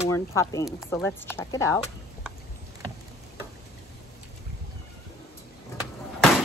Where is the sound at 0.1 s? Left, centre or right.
Centre.